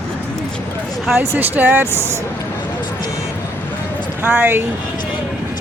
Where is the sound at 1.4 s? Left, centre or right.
Right.